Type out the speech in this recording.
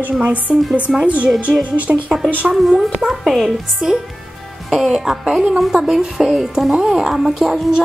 Mais simples, mais dia a dia, a gente tem que caprichar muito na pele. Se a pele não tá bem feita, né, a maquiagem já